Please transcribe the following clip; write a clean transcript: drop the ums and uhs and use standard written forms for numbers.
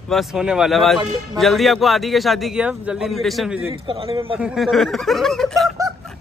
बस होने वाला है बस। जल्दी आपको आदि के शादी की, अब जल्दी इनविटेशन भेजेंगे। कराने में मजबूर।